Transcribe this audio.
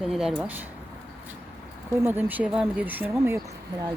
Neler var? Koymadığım bir şey var mı diye düşünüyorum ama yok herhalde.